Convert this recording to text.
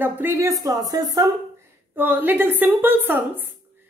The previous classes, some little simple sums.